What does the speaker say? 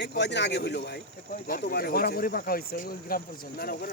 কয়দিন আগে হইলো ভাই? গতবারে। বরাবরই পাকা হয়েছে ওই গ্রাম পর্যন্ত। না না, ওখানে।